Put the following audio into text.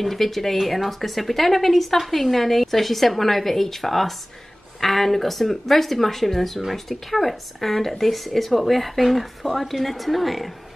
Individually, and Oscar said, we don't have any stuffing, Nanny. So she sent one over each for us. And we've got some roasted mushrooms and some roasted carrots. And this is what we're having for our dinner tonight.